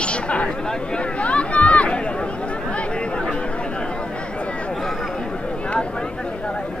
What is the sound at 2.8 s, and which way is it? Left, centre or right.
Chatter, left.